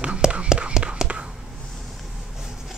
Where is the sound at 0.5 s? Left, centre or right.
Right.